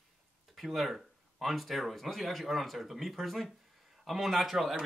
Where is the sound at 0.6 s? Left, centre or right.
Centre.